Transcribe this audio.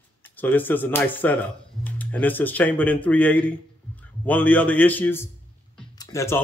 So this is a nice setup. And this is chambered in 380. One of the other issues that's